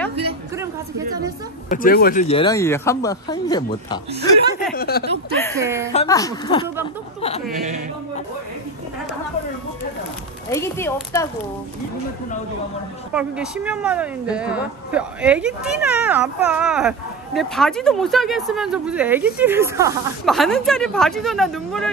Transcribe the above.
그래, 그럼 가서 계산했어? 结果是爷俩也한 번 한 개 못 타。 똑똑해. 조방 똑똑해. 애기띠 없다고. 아빠 그게 십몇만 원인데. 애기띠는 아빠 내 바지도 못 사겠으면서 무슨 애기띠를 사. 10,000원짜리 바지도 나 눈물을.